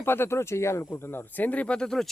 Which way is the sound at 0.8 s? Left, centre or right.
Left.